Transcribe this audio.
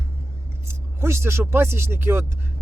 Хочеться, щоб пасічники от.